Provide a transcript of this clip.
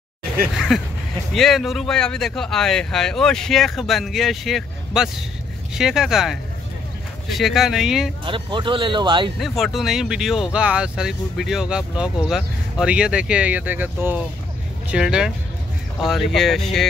ये नूरू भाई अभी देखो आए हाय, ओ शेख बन गया शेख। बस शेखा कहाँ है? शेखा नहीं है। अरे फोटो ले लो भाई। नहीं फोटो नहीं, वीडियो होगा आज, सारी वीडियो होगा, ब्लॉग होगा। और ये देखिए, ये देखे दो चिल्ड्रन और ये शेख।